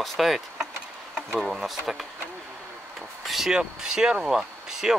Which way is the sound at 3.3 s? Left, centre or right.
Centre.